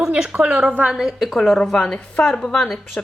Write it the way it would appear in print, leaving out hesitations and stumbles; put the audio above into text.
Również kolorowanych, farbowanych,